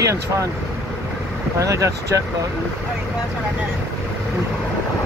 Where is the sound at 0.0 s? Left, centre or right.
Right.